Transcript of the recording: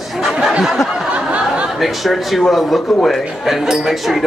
Make sure to look away, and we'll make sure you